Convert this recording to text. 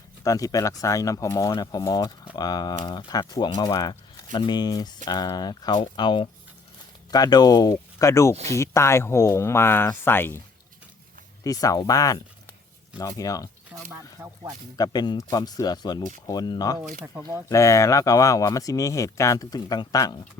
ตอนที่ไปรักษาอยู่นำพ่อหมอนะ พ่อหมอทักท้วงมาว่า มันมี เขาเอากระดูกผีตายโหงมาใส่ที่เสาบ้านเนาะพี่น้อง เสาบ้านเสาขวัญ ก็เป็นความเชื่อส่วนบุคคลเนาะ โดย และลาวก็เว้าว่ามันสิมีเหตุการณ์ตึงๆ ตั้งๆ